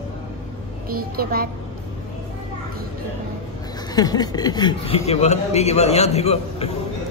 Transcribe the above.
P के बाद, P के बाद। पी के बाद, पी के बाद, यहाँ देखो।